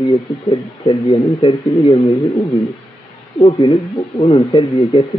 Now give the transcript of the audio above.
Telbiyenin terkini yevmeyizin o günü. O günü onun telbiye getir.